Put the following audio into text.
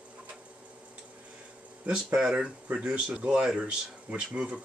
This pattern produces gliders which move